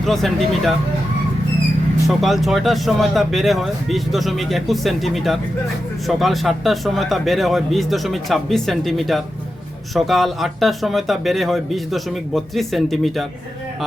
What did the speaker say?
Centimetre. সকাল 6টার সময় তা বেড়ে হয় 20.21 সেন্টিমিটার। সকাল 7টার সময় তা বেড়ে হয় 20.26 সেন্টিমিটার। সকাল 8টার সময় তা বেড়ে হয় 20.32 সেন্টিমিটার।